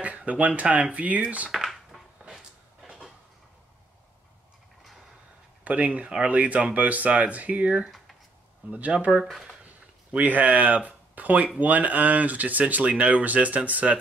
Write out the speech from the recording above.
The one-time fuse. Putting our leads on both sides here on the jumper. We have 0.1 ohms, which is essentially no resistance, so that's